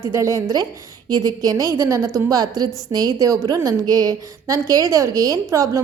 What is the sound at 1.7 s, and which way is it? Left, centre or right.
A woman's voice, right.